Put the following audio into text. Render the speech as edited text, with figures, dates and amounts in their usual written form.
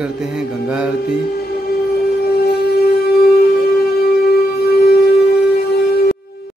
करते हैं गंगा आरती।